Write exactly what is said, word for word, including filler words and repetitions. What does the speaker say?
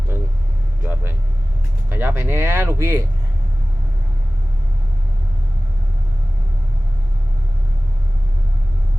มึงจอดไป ขยับให้แน่ลูกพี่